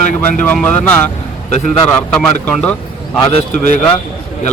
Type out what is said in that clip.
ಬಂದಿವೆ ಎಂಬುದನ್ನು ತಹಸೀಲ್ದಾರ್ ಅರ್ಥ ಮಾಡಿಕೊಂಡು ಆದಷ್ಟು ಬೇಗ.